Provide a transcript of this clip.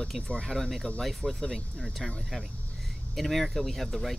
Looking for how do I make a life worth living and retirement worth having? In America, we have the right